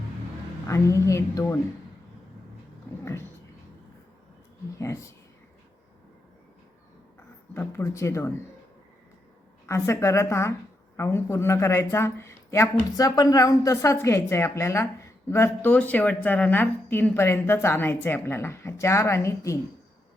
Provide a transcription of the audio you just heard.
आणि हे दोन इकडचे, हे असे. आता पुढचे दोन, असं करत हा राऊंड पूर्ण करायचा. त्या पुढचा पण राऊंड तसाच घ्यायचा आहे आपल्याला. बस, तो शेवटचा राहणार. 3पर्यंतच आणायचं आहे आपल्याला. हा 4 आणि 3.